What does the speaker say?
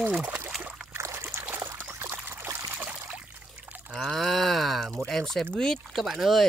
À, một em xe buýt các bạn ơi.